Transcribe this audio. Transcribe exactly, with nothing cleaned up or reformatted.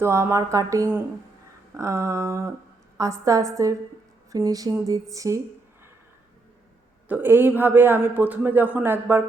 তো আমার কাটিং আস্তে আস্তে ফিনিশিং দিচ্ছি। তো এইভাবে আমি প্রথমে যখন একবার।